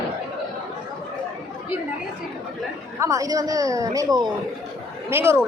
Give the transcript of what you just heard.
ஆமாம், இது வந்து மேங்கோ ரோல்.